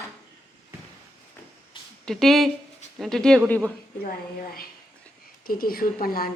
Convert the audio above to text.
டிட்டி, டிட்டியை கூட்டிட்டு போ. இது வரேன், இது வரேன். டிடி ஷூட் பண்ணலான்னு.